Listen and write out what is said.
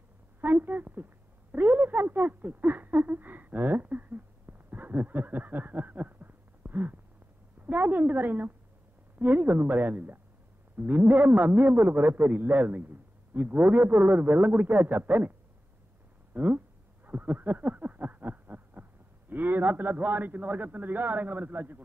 Fantastic, really fantastic. Daddy എന്ത് പറയുന്നു? എനിക്കൊന്നും പറയാനില്ല. നിന്നെയും മമ്മിയും പോലെ കുറെ പേരില്ലായിരുന്നെങ്കിൽ ഈ ഗോപിയെ പോലുള്ള ഒരു വെള്ളം കുടിക്കാതെ ചത്തേനെ. ഈ നാട്ടിൽ അധ്വാനിക്കുന്ന വർഗത്തിന്റെ വികാരങ്ങൾ മനസ്സിലാക്കിക്കൊണ്ട്.